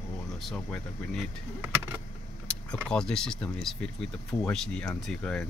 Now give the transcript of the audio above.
All the software that we need. Of course, this system is fit with the full HD antiglare.